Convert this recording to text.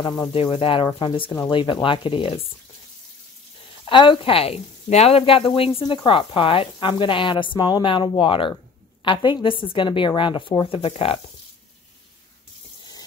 I'm going to do with that or if I'm just going to leave it like it is. Okay, now that I've got the wings in the crock pot, I'm going to add a small amount of water. I think this is going to be around 1/4 of a cup.